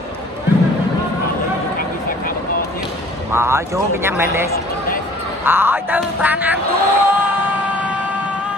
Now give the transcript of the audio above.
មកហើយចូលកញ្ញា Mendes ឲ្យទៅប្រានអាងជួ។